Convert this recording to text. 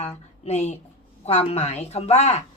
ในความหมายคำว่า